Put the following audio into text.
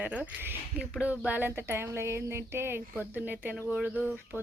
ఇప్పుడు బాలంత టైంలో ఏంటంటే పొద్దున్నే తినకూడదు.